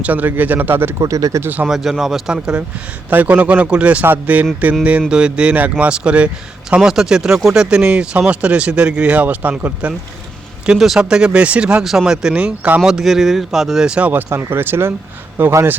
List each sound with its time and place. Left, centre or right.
0.0 s speech: right
0.9 s speech: right
1.4 s speech: right
1.6 s speech: centre
2.3 s speech: centre
10.7 s speech: centre
12.8 s speech: centre
14.1 s speech: right